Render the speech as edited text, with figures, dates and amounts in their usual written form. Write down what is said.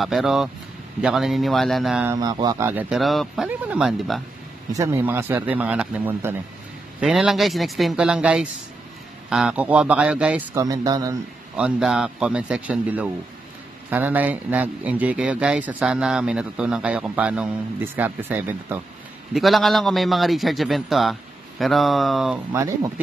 Pero hindi ako naniniwala na makakuha ka agad. Pero malay mo naman, di ba? Minsan may mga swerte mga anak ni Moonton eh. So yun na lang guys, in-explain ko lang guys. Kukuha ba kayo guys? Comment down on the comment section below. Sana nag-enjoy kayo guys at sana may natutunan kayo kung paanong diskarte sa event to. Hindi ko lang alam kung may mga recharge event to ah. Pero malay mo.